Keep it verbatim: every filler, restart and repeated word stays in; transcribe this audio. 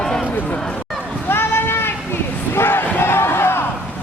Слава нації!